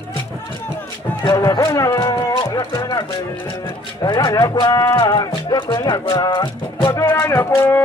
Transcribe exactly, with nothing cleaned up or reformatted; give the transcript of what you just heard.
Yɛyɛ bonya o, yɛkpe nyagbe, ɛya yɛ kwa, yɛkpe nyagbe, kɔdo ya yɛ ko.